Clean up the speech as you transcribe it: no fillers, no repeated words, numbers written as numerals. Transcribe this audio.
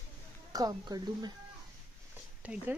काम कर लूँ मैं। टाइगर।